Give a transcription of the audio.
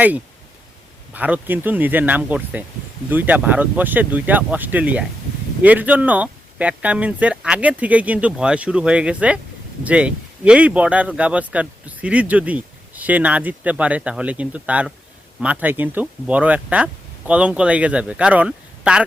এই ভারত কিন্তু নিজের নাম করছে, দুইটা ভারতবর্ষে, দুইটা অস্ট্রেলিয়ায়। এর জন্য প্যাট কামিন্সের আগে থেকেই কিন্তু ভয় শুরু হয়ে গেছে যে এই বর্ডার গাভাস্কার সিরিজ যদি সে না জিততে পারে তাহলে কিন্তু তার মাথায় কিন্তু বড় একটা কলঙ্ক লেগে যাবে। কারণ তার